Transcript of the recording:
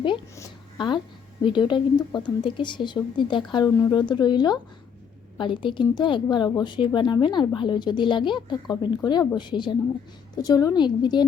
আর ভিডিওটা কিন্তু প্রথম থেকে শেষ অবধি দেখার অনুরোধ রইল। বাড়িতে কিন্তু একবার অবশ্যই বানাবেন, আর ভালো যদি লাগে একটা কমেন্ট করে অবশ্যই জানাবেন। তো চলুন এগ বিরিয়ানি।